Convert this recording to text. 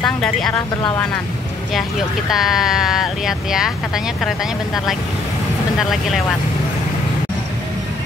Datang dari arah berlawanan. Ya, yuk kita lihat ya. Katanya keretanya sebentar lagi lewat.